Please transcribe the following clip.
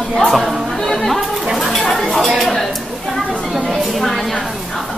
Sok. Ini namanya apa?